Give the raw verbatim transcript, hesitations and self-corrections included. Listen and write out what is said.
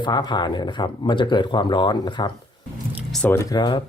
ฟ้าผ่าเนี่ยนะครับ มันจะเกิดความร้อนนะครับ สวัสดีครับ